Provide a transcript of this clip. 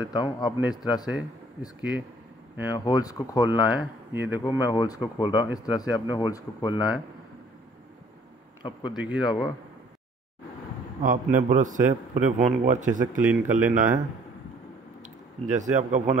देता हूँ। आपने इस तरह से इसकी होल्स को खोलना है। ये देखो मैं होल्स को खोल रहा हूँ, इस तरह से आपने होल्स को खोलना है। आपको दिख ही रहा होगा। आपने ब्रश से पूरे फ़ोन को अच्छे से क्लीन कर लेना है। जैसे आपका फ़ोन।